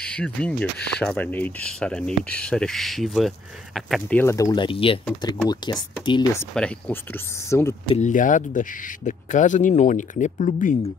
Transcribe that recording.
Chivinha, Chavaneide, Saraneide, Sarashiva, a cadela da olaria, entregou aqui as telhas para a reconstrução do telhado da casa ninônica, né, Plubinho?